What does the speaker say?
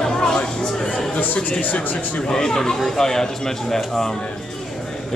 The 66, 61. The 833. Oh yeah, I just mentioned that.